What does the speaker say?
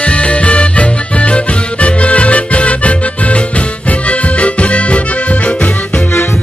(no speech)